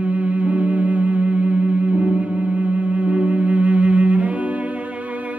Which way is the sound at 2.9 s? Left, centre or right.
Right.